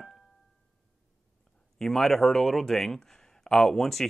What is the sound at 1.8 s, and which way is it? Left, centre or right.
Speech, centre.